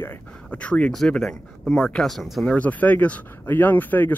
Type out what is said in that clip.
A tree exhibiting the marcescence. And there is a fagus, a young fagus